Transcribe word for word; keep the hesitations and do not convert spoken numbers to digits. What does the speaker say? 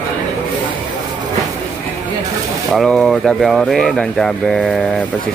Kalau cabai ori dan cabai persisik.